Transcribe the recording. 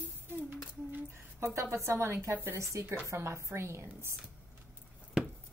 Hooked up with someone and kept it a secret from my friends.